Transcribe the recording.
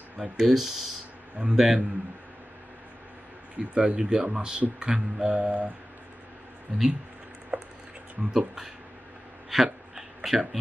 Like this. And then kita juga masukkan ini untuk head cap.